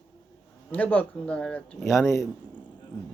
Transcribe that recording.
Ne bakımdan hayret? Yani.